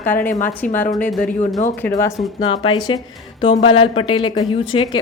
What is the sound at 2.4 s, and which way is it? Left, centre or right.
A woman's voice, left.